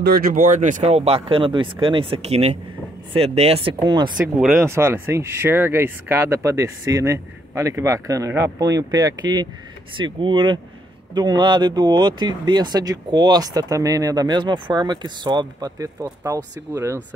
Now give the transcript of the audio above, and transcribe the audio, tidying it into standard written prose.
De bordo no Scania, o bacana do Scania é isso aqui, né? Você desce com uma segurança, olha, você enxerga a escada para descer, né? Olha que bacana, já põe o pé aqui, segura de um lado e do outro e desça de costa também, né? Da mesma forma que sobe, para ter total segurança.